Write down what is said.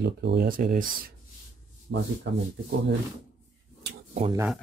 Lo que voy a hacer es básicamente coger con la